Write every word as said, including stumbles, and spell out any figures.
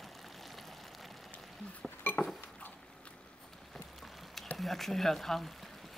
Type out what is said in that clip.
越吃越烫。